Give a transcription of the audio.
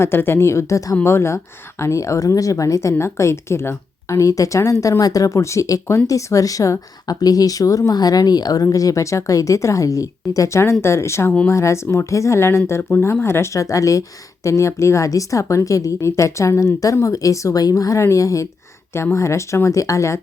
मात्र त्यांनी युद्ध थांबवलं आणि औरंगजेबाने त्यांना कैद केलं. आणि त्याच्यानंतर मात्र पुढची 29 वर्ष आपली ही शूर महाराणी औरंगजेबाच्या कैदेत राहिली. आणि त्याच्यानंतर शाहू महाराज मोठे झाल्यानंतर पुन्हा महाराष्ट्रात आले, त्यांनी आपली गादी स्थापन केली. आणि त्याच्यानंतर मग येसुबाई महाराणी आहेत त्या महाराष्ट्रामध्ये आल्यात.